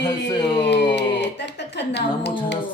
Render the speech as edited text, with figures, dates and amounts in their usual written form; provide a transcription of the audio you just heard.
찾았어요. 딱딱한 나무. 나무 찾았어요.